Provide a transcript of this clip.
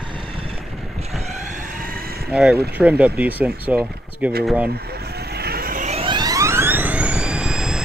All right, we're trimmed up decent, so let's give it a run.